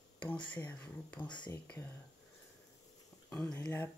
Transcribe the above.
Pensez à vous, pensez que on est là.